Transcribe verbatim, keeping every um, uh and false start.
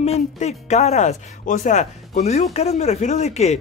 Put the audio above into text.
Caras. O sea, cuando digo caras me refiero de que